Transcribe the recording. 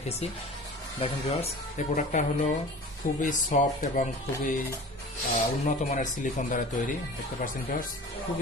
রেখেছি। দেখেন ভিউয়ার্স, এই প্রোডাক্টটা হলো খুবই সফট এবং খুবই উন্নত মানের সিলিকন দ্বারা তৈরি। দেখতে পাচ্ছেন ভিউয়ার্স, খুবই।